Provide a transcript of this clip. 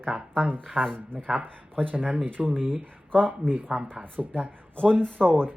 กาสตั้งครรภ์นะครับ เพราะฉะนั้นในช่วงนี้ก็มีความผาสุกได้ คนโสด